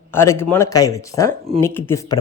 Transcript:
ஆரோக்கியமான காய் வச்சு தான் இன்றைக்கி டிஷ் பண்ண.